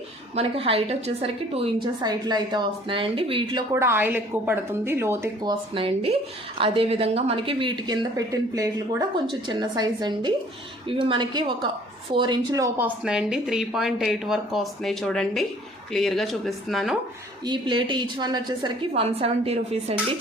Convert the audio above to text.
మనకి హైట్ వచ్చేసరికి 2 ఇంచెస్ హైట్లో అయితే వస్తున్నాయండి. వీటిలో కూడా ఆయిల్ ఎక్కువ పడుతుంది, లోతు ఎక్కువ వస్తున్నాయండి. అదేవిధంగా మనకి వీటి కింద పెట్టిన ప్లేట్లు కూడా కొంచెం చిన్న సైజ్ అండి. ఇవి మనకి ఒక 4 ఇంచ్ లోపు వస్తున్నాయండి. 3.8 వరకు వస్తున్నాయి చూడండి, క్లియర్గా చూపిస్తున్నాను. ఈ plate each one వచ్చేసరికి 170 రూపీస్ అండి.